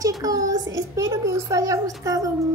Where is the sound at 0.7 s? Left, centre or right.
Right.